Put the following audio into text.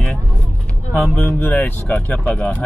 ね、半分ぐらいしかキャパが。